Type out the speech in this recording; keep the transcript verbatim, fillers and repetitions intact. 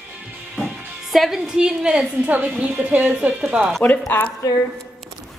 seventeen minutes until we can eat the Taylor Swift kebab. What if after